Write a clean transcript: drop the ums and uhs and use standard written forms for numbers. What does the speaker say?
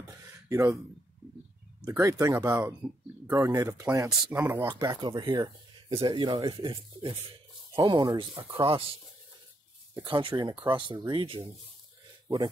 You know, the great thing about growing native plants, and I'm going to walk back over here, is that, you know, if homeowners across the country and across the region would